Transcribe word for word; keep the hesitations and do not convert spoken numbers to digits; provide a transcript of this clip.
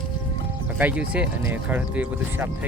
હકાઈ ગયું છે અને ખડ હતું એ બધું સાફ થઈ.